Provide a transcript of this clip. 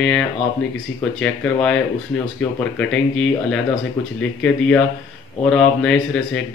हैं, आपने किसी को चेक करवाए, उसने उसके ऊपर कटिंग की, अलहदा से कुछ लिख के दिया और आप नए सिरे से एक।